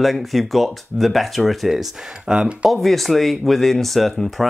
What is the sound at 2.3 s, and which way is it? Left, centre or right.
Speech, centre.